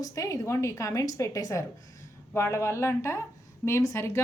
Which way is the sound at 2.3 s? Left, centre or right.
Left.